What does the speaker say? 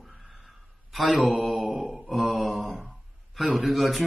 它有这个金。